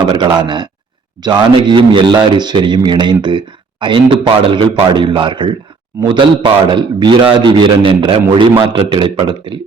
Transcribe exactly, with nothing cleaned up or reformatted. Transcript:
அவர்களான ஜானகியும் L R ஈஸ்வரியும் இணைந்து ஐந்து பாடல்கள் பாடியுள்ளார்கள். முதல் பாடல் வீராதி வீரன் என்ற மொழி மாற்ற திரைப்படத்தில்.